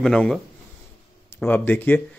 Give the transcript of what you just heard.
बनाऊंगा, वो आप देखिए।